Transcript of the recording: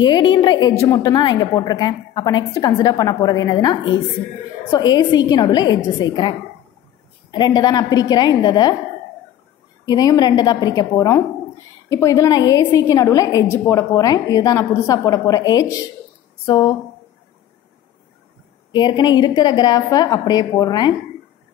ஏடின்ற edge மட்டும் தான் நான் இங்கே போட்டிருக்கேன். அப்போ நெக்ஸ்ட் கன்சிடர் பண்ண போகிறது என்னதுன்னா ஏசி. ஸோ ஏசிக்கு நடுவில் எட்ஜ் சேர்க்குறேன். ரெண்டு தான் நான் பிரிக்கிறேன். இந்த இதையும் ரெண்டு தான் பிரிக்க போகிறோம். இப்போ இதில் நான் ஏசிக்கு நடுவில் எட்ஜ் போட போகிறேன். இதுதான் நான் புதுசாக போட போகிற எட்ஜ். ஸோ ஏற்கனவே இருக்கிற கிராஃபை அப்படியே போடுறேன்.